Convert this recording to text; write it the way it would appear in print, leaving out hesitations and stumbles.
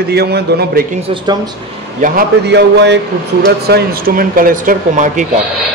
दिए हुए हैं दोनों ब्रेकिंग सिस्टम्स। यहाँ पे दिया हुआ है एक खूबसूरत सा इंस्ट्रूमेंट क्लस्टर कोमाकी का।